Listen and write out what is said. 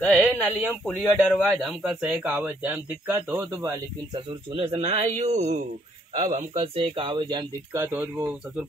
कहे नलियम पुलिया डरवा हमका सही का आवत जाम दिक्कत होत बा, लेकिन ससुर सुने से ना आयु। अब हमका से का आवे जाम दिक्कत होत वो ससुर।